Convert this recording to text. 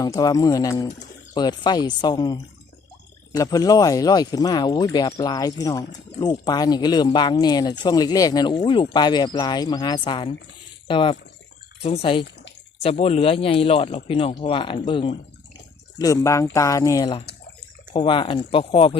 แต่ว่ามื้อนั้นเปิดไฟส่อง แล้วเพิ่นลอยลอยขึ้นมา โอ้ย แบบหลายพี่น้อง ลูกปลานี่ก็เริ่มบางแน่นะ ช่วงแรกๆ นั่น โอ้ย ลูกปลาแบบหลายมหาศาล แต่ว่าสงสัยจะบ่เหลือใหญ่รอดหรอกพี่น้อง เพราะว่าอันเบิ่งเริ่มบางตาแน่ล่ะ เพราะว่าอันปลาค่อเพิ่น